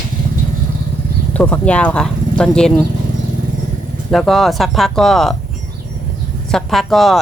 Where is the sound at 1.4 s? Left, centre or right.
Centre.